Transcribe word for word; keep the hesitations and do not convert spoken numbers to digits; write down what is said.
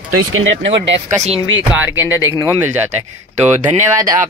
तो इसके अंदर अपने को डेफ का सीन भी कार के अंदर देखने को मिल जाता है। तो धन्यवाद आप।